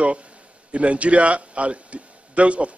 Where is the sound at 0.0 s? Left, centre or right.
Right.